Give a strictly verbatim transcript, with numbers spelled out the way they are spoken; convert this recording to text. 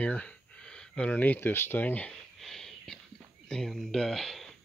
Here underneath this thing, and uh,